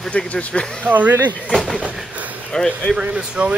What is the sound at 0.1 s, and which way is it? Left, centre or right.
Speech, left.